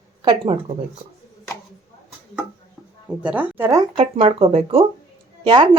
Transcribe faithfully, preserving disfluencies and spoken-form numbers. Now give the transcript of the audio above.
Cut ಮಾಡ್ಕೋಬೇಕು. ಈ ಥರ ಈ ಥರ ಕಟ್ ಮಾಡ್ಕೋಬೇಕು. ಯಾರು.